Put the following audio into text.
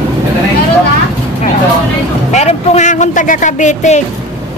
Meron na? Meron po nga akong taga Cavite.